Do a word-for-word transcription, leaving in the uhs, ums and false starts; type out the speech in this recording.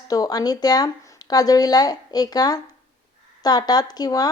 तो आणि त्या काजळीला एका ताटात किंवा.